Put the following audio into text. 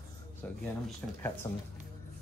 So again, I'm just gonna cut some